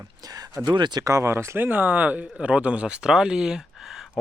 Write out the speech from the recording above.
Дуже цікава рослина, родом з Австралії.